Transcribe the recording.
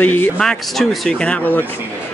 The Max 2, so you can have a look.